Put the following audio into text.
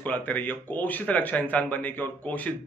मुस्कुराते रहिए, कोशिश एक अच्छा इंसान बनने की और कोशिश।